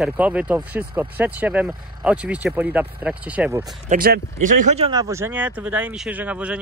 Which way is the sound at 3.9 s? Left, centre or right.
Right.